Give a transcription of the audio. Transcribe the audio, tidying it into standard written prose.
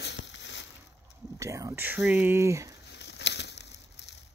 Down tree.